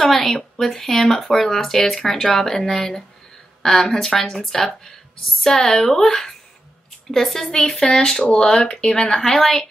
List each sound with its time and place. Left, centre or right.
0.1 s speech: centre
7.1 s speech: centre
9.2 s speech: centre